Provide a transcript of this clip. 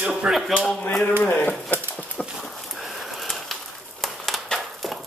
Still pretty cold in the to me.